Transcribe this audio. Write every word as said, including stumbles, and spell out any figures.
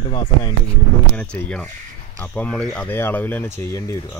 രണ്ട് മാസം കഴിഞ്ഞിട്ട് വീണ്ടും ഇങ്ങനെ ചെയ്യണം. അപ്പോൾ നമ്മൾ അതേ അളവിൽ തന്നെ ചെയ്യേണ്ടി വരും.